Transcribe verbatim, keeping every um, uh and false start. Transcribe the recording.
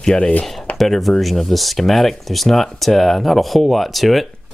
You've got a better version of this schematic. There's not, uh, not a whole lot to it.